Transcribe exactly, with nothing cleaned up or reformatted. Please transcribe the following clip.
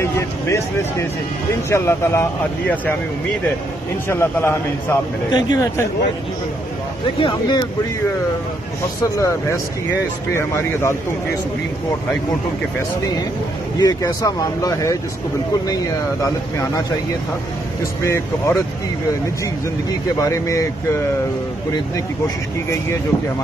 ये baseless case है। इंशाअल्लाह ताला अदलिया से हमें उम्मीद है, इंशाअल्लाह ताला हमें इंसाफ मिलेगा। Thank you. देखिए, हमने बड़ी मुफस्सल बहस की है इस पर। हमारी अदालतों के, supreme court, high कोर्टों के फैसले हैं। ये एक ऐसा मामला है जिसको बिल्कुल नहीं अदालत में आना चाहिए था। इसमें एक औरत की निजी ज़िंदगी के बारे में एक कुरेदने की कोशिश की गई है जो कि हमारे।